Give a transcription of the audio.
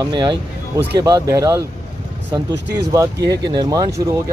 सामने आई। उसके बाद बहरहाल संतुष्टि इस बात की है कि निर्माण शुरू हो गया।